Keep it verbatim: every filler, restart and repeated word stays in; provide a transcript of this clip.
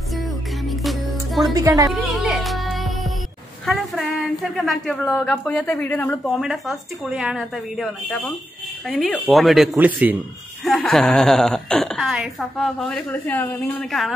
കുളിപ്പിക്കണ്ട. Hello friends, welcome back to vlog. അപ്പോൾ ഇന്നത്തെ video നമ്മൾ പോമിയുടെ ഫസ്റ്റ് കുളിയാണ് ഇന്നത്തെ വീഡിയോ വന്നിട്ട്. അപ്പം ഇനി പോമിയുടെ കുളി സീൻ. ആ യെസ്, അപ്പോൾ പോമിയുടെ കുളി സീൻ നിങ്ങളൊന്ന് കാണാൻ.